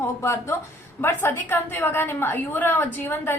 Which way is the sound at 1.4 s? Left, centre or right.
Left.